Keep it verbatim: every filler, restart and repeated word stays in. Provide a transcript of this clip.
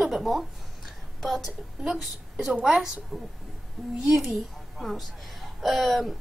Little bit more, but looks is a West Yeezy mouse. Um.